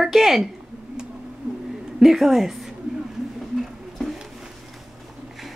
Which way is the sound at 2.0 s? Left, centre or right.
Centre.